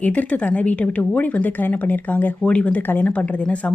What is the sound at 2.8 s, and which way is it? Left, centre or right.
Speech, left.